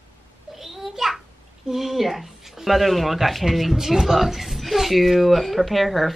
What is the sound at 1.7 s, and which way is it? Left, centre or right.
A child's voice, centre.